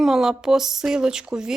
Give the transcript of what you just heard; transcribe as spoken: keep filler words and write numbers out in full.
Отримала посилочку від